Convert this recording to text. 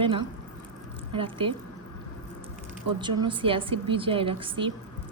না রাতে, ওর জন্য চিয়া সিড ভিজায় রাখছি।